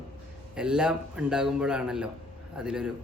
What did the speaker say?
എല്ലാം ഉണ്ടാകുമ്പോഴാണല്ലോ അതിലൊരു.